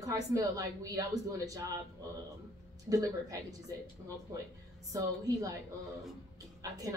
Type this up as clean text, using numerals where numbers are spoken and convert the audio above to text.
Car smelled like weed. I was doing a job, delivering packages at one point. So he like, I can.